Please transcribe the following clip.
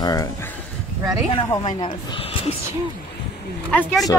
All right. Ready? I'm gonna hold my nose. He's cheering. I'm scared to go.